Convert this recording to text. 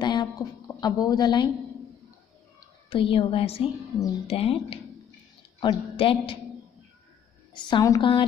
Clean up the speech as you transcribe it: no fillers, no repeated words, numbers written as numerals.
आपको above the line, तो ये होगा ऐसे दैट, और that sound कहाँ आ